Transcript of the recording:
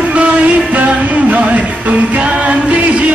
ไหมดังหน่อยต้องการได้ยิน